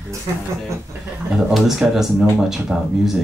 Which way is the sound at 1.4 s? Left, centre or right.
Centre.